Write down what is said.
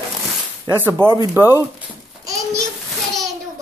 That's a Barbie boat? And you put it in the